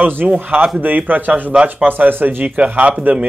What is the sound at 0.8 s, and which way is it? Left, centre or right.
Speech, right.